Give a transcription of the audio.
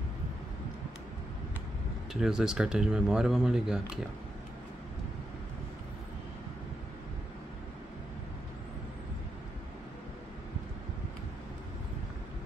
Tirei os dois cartões de memória, vamos ligar aqui, ó.